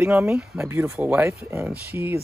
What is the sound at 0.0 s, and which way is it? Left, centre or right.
Speech, centre.